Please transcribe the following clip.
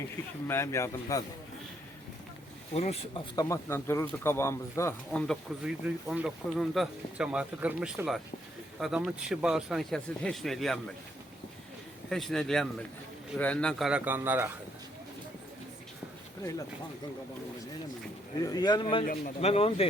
Bugünkü kimi mənim yadımdadır. Rus avtomatla dururdu qabağımızda. 19-unda cəmaatı qırmışdılar. Adamın dişi bağırsağını kəsirdi, heç nə eləyənmirdi. Heç nə eləyənmirdi. Ürəyindən qara qanlar axırdı. Elə tankın qabağında nə eləmək? Yəni mən onu deyirəm.